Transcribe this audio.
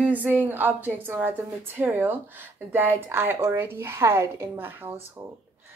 Using objects or other material that I already had in my household.